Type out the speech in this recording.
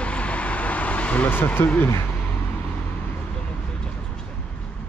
A lăsat-o bine.